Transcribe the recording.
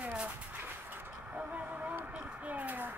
Go run around, pretty girl.